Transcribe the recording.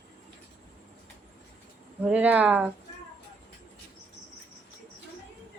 ধরে রাখ।